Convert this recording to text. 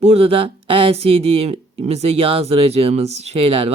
Burada da LCD'mize yazdıracağımız şeyler var.